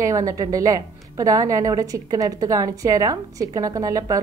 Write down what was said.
വന്നിട്ടുണ്ട് അല്ലേ? അപ്പോൾ ഇതാ ഞാനിവിടെ ചിക്കൻ എടുത്ത് കാണിച്ചു തരാം. ചിക്കനൊക്കെ നല്ല